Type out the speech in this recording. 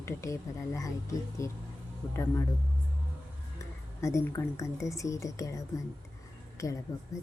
ಟೇಬಲೆಲ್ಲ ಹಾಕಿತ್ತೀರು ಊಟ ಮಾಡೋಕೆ. ಅದನ್ನು ಕಣ್ಕಂತ ಸೀದಾ ಕೆಳಗೆ ಬಂತು. ಕೆಳಗೆ.